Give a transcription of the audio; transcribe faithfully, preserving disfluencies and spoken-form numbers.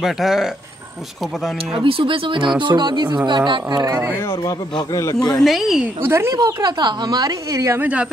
बैठा है, उसको पता नहीं है। अभी सुबह सुबह तो दो डॉगीज उस पर अटैक कर रहे थे और वहाँ पे भौंकने लग गया। नहीं, उधर नहीं भौंक रहा था, हमारे एरिया में जहाँ पे।